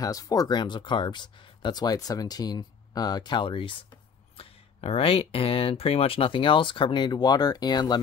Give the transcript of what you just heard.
Has 4 grams of carbs. That's why it's 17 calories. All right, and pretty much nothing else. Carbonated water and lemon.